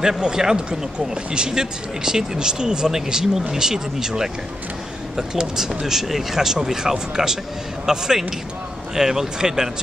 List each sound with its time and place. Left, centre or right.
0.0 s speech: centre